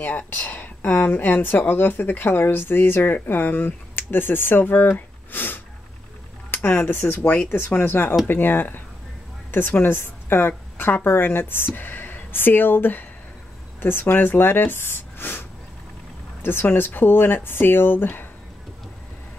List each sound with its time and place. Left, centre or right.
0.3 s a woman's voice: left
16.4 s speech: left